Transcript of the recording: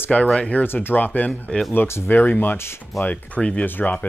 This guy right here is a drop-in. It looks very much like previous drop-ins.